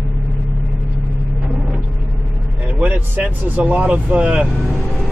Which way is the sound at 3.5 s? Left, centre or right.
Right.